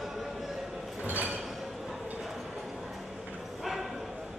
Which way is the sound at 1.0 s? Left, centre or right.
Right.